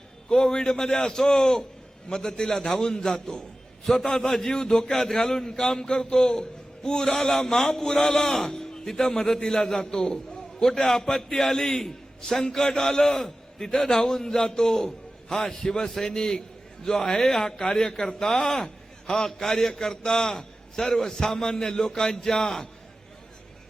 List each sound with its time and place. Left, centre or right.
0.3 s a man's voice: left
7.1 s a man's voice: centre
8.4 s music: left
9.1 s a man's voice: centre
20.7 s a man's voice: centre